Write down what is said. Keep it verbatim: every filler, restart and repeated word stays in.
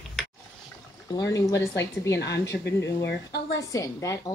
Learning what it's like to be an entrepreneur. A lesson that